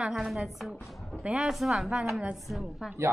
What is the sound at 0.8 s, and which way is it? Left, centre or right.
Music, centre.